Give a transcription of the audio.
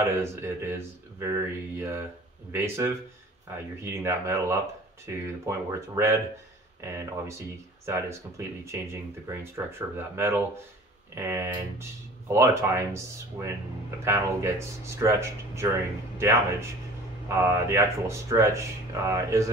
Is it is very invasive. You're heating that metal up to the point where it's red, and obviously that is completely changing the grain structure of that metal. And a lot of times when a panel gets stretched during damage, the actual stretch isn't